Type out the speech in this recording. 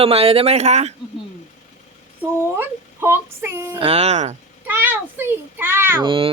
ใหม่ได้ไหมคะ 064 949